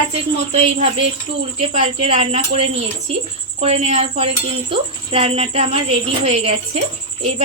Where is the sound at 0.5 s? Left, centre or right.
Centre.